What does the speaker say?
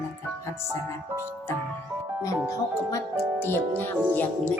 แล้วก็ผักสลัดพริกตำ นั่นเฮาก็มาเตรียมน้ำยำนะ